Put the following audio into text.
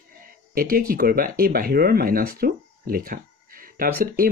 এতিয়া কি কৰিবা? এই বাহিৰৰ মাইনাছটো লিখা। তাৰপিছত এই।